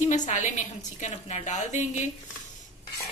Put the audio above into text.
इसी मसाले में हम चिकन अपना डाल देंगे।